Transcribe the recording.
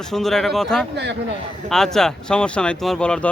সুন্দর একটা কথা। আচ্ছা, সমস্যা নাই, তোমার বলার দরকার।